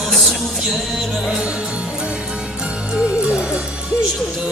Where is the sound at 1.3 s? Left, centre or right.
Centre.